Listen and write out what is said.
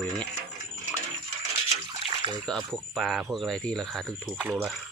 อย่างเงี้ย เลยก็เอาพวกปลาพวกอะไรที่ราคาถูกๆโลละ